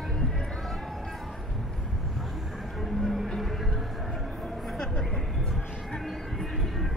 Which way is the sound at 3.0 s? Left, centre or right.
Centre.